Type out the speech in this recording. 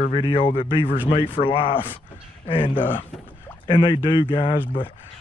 Video that beavers mate for life, and they do, guys. But